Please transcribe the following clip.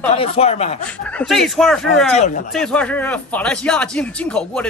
他这串没？这串是法来西亚进口过来。